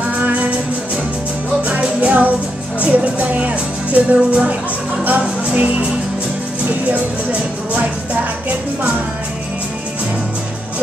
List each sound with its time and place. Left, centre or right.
0.1 s music: right
1.6 s music: right
6.9 s speech: right